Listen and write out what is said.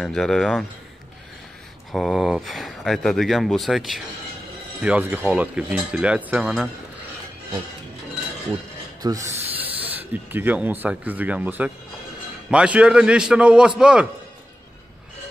Jarayon. Xo'p, aytadigan bo'lsak, yozgi holatga ventilyatsiya mana 32 ga 18 degan bo'lsak. Mana shu yerda nechta novvos bor?